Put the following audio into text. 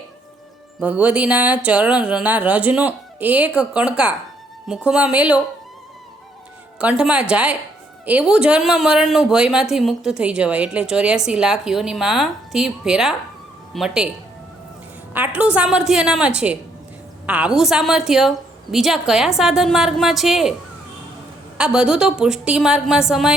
ભગવતીના ચરણના રજનો એક કણકા મુખમાં મેલો, કંઠમાં જાય એવું જન્મ મરણનું ભયમાંથી મુક્ત થઈ જવાય. એટલે 84 લાખ યોનિમાંથી ફેરા મટે. આટલું સામર્થ્ય એનામાં છે. આવું સામર્થ્ય બીજા કયા સાધન માર્ગમાં છે? આ બધું તો પુષ્ટિ માર્ગમાં સમાય.